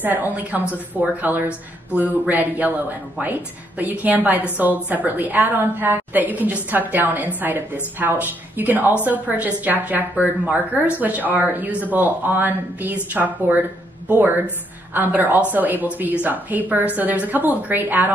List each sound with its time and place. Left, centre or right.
0.0 s a woman's voice: right